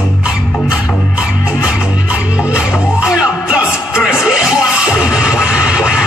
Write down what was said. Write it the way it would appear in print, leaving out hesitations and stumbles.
Uno, dos, tres, cuatro.